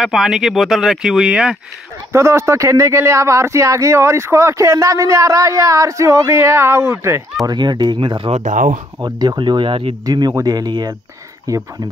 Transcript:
पानी की बोतल रखी हुई है। तो दोस्तों खेलने के लिए अब आरसी आ गई और इसको खेलना भी नहीं आ रहा, ये आरसी हो गई है आउट। और ये डेग में धर रहा दाव और देख लियो यार ये दिमियों को दे ली है ये।